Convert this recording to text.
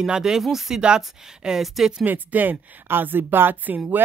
Now they even see that statement then as a bad thing.